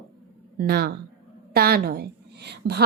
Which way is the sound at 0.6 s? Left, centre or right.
Right.